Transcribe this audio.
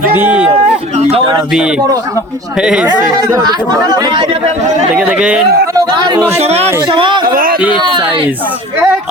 Big big. দেখে দেখে, big size.